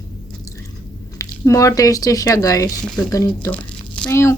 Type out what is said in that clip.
More tasty siya, guys. Pag ganito. Yung